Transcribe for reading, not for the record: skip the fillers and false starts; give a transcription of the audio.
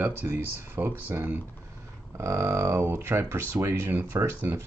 Up to these folks, and we'll try persuasion first, and if